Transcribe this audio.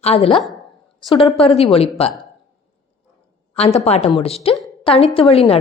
அதில் சுடற்பருதி ஒளிப்ப அந்த பாட்டை முடிச்சுட்டு தனித்து வழி.